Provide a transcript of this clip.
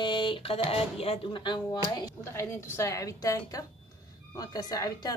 Qada aad iyo aad u macaan waaye. Waxaa idin tusaaya cabitaanka, waa kaasa cabitaan.